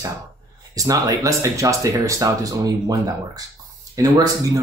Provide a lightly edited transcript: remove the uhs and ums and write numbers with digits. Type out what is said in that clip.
It's not like, let's adjust the hairstyle, there's only one that works. And it works.